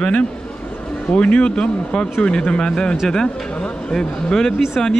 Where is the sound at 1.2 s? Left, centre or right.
Left.